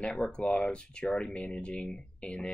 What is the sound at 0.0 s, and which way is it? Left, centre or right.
Speech, centre.